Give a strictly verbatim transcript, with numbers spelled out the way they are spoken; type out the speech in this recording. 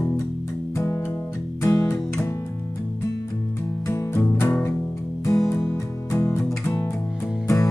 (no speech)